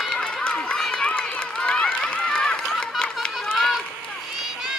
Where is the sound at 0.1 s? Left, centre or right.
Centre.